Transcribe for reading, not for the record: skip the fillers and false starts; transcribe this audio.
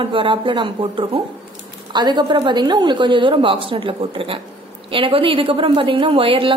வராப்பில் நம்ம போட்டிருக்கோம். அதுக்கப்புறம் பார்த்தீங்கன்னா உங்களுக்கு கொஞ்சம் தூரம் பாக்ஸ் நாட்டில் போட்டிருக்கேன். எனக்கு வந்து இதுக்கப்புறம் பார்த்தீங்கன்னா ஒயர்லாம்.